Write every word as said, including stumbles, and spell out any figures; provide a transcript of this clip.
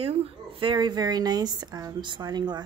Very, very nice um, sliding glass.